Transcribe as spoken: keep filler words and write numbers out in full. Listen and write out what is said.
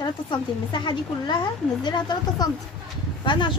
تلاتة سنتي، المساحة دي كلها نزلها تلاتة سنتي. فأنا هشوف.